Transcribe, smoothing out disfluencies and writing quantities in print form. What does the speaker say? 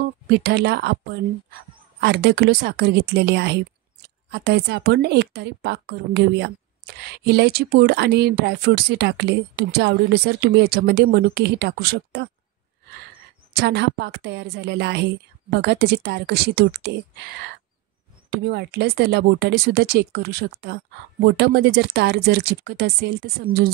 पिठाला आपण अर्धा किलो साखर घेतलेली आहे. आता याचा आपण एक तारीख पाक करून घेऊया. इलायची पूड आणि ड्रायफ्रूट्सही टाकले. तुमच्या आवडीनुसार तुम्ही याच्यामध्ये मनुकेही टाकू शकता. छान हा पाक तयार झालेला आहे. बघा त्याची तार कशी तुटते. तुम्ही वाटल्यास त्याला बोटाने सुद्धा चेक करू शकता. बोटामध्ये जर तार चिपकत असेल तर समजून.